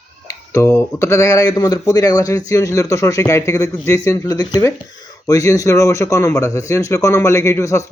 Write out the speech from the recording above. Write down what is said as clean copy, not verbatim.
তো উত্তরটা দেখার আগে তোমাদের প্রতিটা ক্লাসের সৃজনশীলের তো সরাসরি গাইড থেকে দেখতে, যে সৃজনশীল দেখতে হবে ওই সৃজনশীলের অবশ্যই ক নম্বর আছে। সৃজনশীলের ক নম্বর লিখে ইউটিউবে সার্চ।